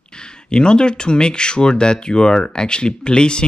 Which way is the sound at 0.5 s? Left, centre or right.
Left.